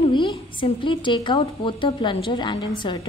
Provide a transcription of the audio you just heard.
We simply take out both the plunger and inserter.